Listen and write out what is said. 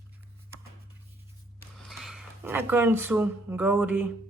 I na końcu Gouri.